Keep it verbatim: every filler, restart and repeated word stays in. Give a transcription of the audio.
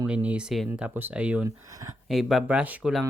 Linisin. Tapos ayun, eh, brush ko lang.